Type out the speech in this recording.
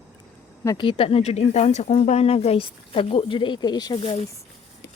Nakita na jud in town sa kong bana, guys. Tago jud ay kayo siya, guys.